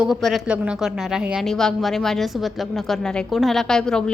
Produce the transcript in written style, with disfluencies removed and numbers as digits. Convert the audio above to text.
दोघं परत लग्न करणार आहे आणि वाघमारे माझ्यासोबत लग्न करणार आहे. कोणाला काय प्रॉब्लेम?